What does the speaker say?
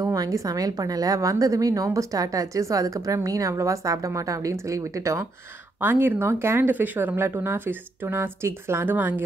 வாங்கி சமையல் பண்ணலை. வந்ததுமே நோன்பு ஸ்டார்ட் ஆச்சு. ஸோ அதுக்கப்புறம் மீன் அவ்வளோவா சாப்பிட மாட்டோம் அப்படின்னு சொல்லி விட்டுட்டோம். வாங்கியிருந்தோம் கேண்டு ஃபிஷ் வரும்ல, டுனா ஃபிஷ், டுனா ஸ்டிக்ஸ்லாம் அது வாங்கி.